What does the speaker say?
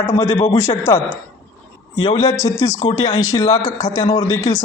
मध्ये बघू शकतात. येवल्यात 36 कोटी 80 लाख खात्यांवर देखील.